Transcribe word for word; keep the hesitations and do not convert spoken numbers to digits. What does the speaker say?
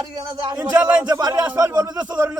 ইনশাআল্লাহ ইনশাআল্লাহ বাড়ির আশপাশ বলবে যে।